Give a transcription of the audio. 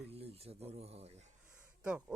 Лільця дорогая. Так.